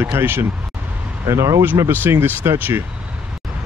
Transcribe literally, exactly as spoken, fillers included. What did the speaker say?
Location. And I always remember seeing this statue.